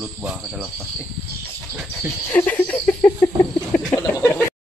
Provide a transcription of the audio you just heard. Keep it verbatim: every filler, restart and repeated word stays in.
Mulut bah, kada lepas. Eh.